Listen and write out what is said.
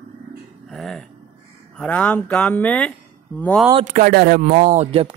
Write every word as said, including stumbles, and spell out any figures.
है। हराम काम में मौत का डर है, मौत। जब।